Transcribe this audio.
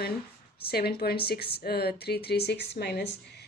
7.6336 minus.